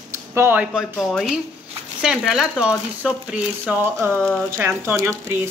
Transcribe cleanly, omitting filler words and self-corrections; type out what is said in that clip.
Poi, sempre alla Todis ho preso, cioè Antonio ha preso.